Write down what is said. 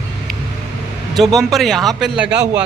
जो बम्पर यहाँ पे लगा हुआ।